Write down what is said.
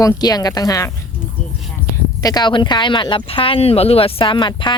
วงเกี้ยงก็ต่างหาก แต่เก่าเพิ่นขายมัดละพันบ่หรือว่าสามมัดพัน